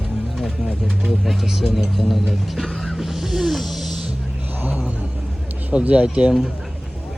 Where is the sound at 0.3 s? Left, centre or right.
Centre.